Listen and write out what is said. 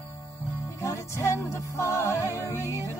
You gotta tend the fire even.